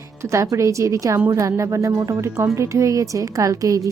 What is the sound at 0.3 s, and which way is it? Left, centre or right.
A woman's voice, right.